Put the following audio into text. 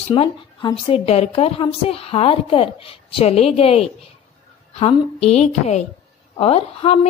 दुश्मन हमसे डरकर, हमसे हार कर चले गए। हम एक है और हम।